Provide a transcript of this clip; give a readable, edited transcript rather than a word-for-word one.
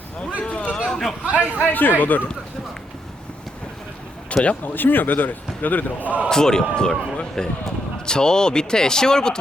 16 몇 월이야? 저녁? 16 몇 월에? 몇 월에 들어가? 9월이요. 9월. 네. 저 밑에 10월부터.